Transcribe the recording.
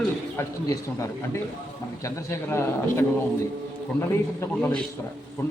అర్చన చేస్తుంటారు. అంటే మనకి చంద్రశేఖర అష్టకంలో ఉంది, కుండలీకృత కుండలేశ్వర.